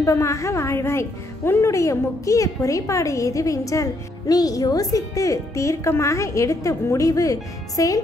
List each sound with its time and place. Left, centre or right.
0.0 s a woman's voice: left